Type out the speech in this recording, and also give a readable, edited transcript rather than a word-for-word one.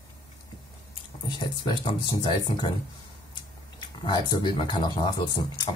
Ich hätte es vielleicht noch ein bisschen salzen können. Halb so wild, man kann auch nachwürzen. Aber